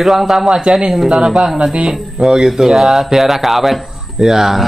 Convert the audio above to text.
Ruang tamu aja nih sementara, Bang, nanti. Oh gitu. Ya biar agak awet. Ya.